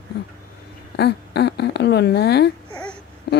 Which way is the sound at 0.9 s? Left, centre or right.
Left.